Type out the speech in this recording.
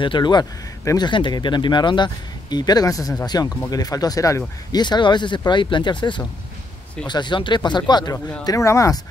De otro lugar. Pero hay mucha gente que pierde en primera ronda y pierde con esa sensación, como que le faltó hacer algo. Y ese algo a veces es por ahí plantearse eso. Sí. O sea, si son tres, pasar cuatro. Tener una más.